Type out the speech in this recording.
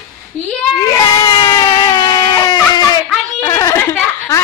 Yay! Yay! Ang init.